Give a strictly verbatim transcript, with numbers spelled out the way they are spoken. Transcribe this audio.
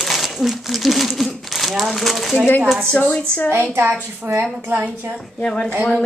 Ja, ik doe Ik denk dat zoiets... Uh... Eén taartje voor hem, een kleintje. Ja, waar ik gewoon.